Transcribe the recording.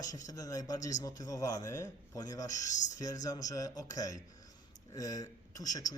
Właśnie wtedy najbardziej zmotywowany, ponieważ stwierdzam, że okej, tu się czuję.